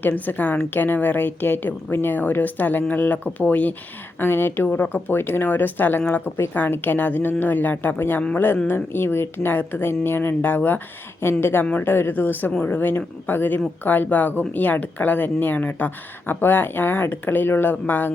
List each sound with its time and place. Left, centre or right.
0.0 s a woman's voice: left